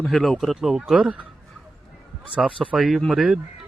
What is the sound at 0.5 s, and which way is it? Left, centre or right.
Speech, centre.